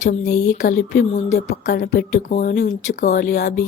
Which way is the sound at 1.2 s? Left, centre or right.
Left.